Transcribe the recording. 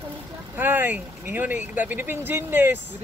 はい、日本に来たフィリピン人です。